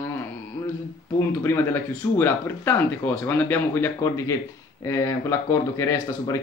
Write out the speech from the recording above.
il punto prima della chiusura, per tante cose, quando abbiamo quegli accordi che, quell'accordo che resta su parecchi.